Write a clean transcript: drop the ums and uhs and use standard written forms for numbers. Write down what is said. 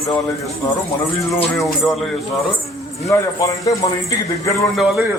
ఉండే వాళ్ళే చేస్తున్నారు, మన వీధిలోనే ఉండే వాళ్ళే చేస్తున్నారు. ఇంకా చెప్పాలంటే మన ఇంటికి దగ్గరలో ఉండే వాళ్ళే.